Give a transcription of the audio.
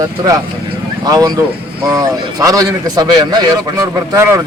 ಹತ್ರ ಆ ಒಂದು ಸಾರ್ವಜನಿಕ ಸಭೆಯನ್ನ ಏರ್ಪಡಿಸೋರು ಬರ್ತಾರೆ. ಅವ್ರ.